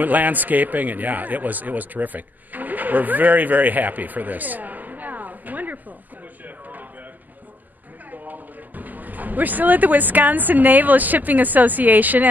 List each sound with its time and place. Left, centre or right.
0.0 s a man's voice: right
6.4 s a sound: right
8.1 s speech: right